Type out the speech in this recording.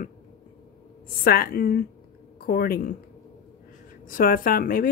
Satin cording. So I thought maybe